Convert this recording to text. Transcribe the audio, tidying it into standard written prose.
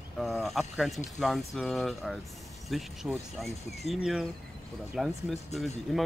Abgrenzungspflanze, als Sichtschutz eine Photinie oder Glanzmistel, die immer